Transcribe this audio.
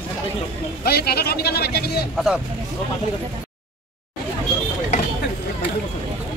भाई, सादा टॉप निकालना बच्चे के लिए।